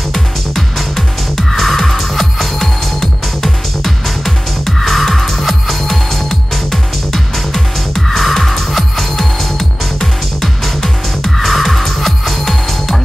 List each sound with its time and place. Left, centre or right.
0.1 s music: centre